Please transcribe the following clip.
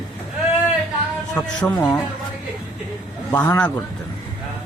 সবসময় বাহানা করতেন।